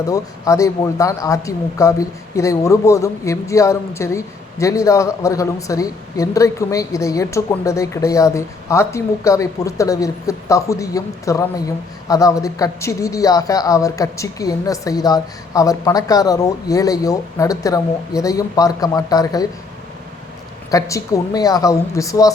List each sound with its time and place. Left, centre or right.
0.1 s speech: centre
20.7 s speech: centre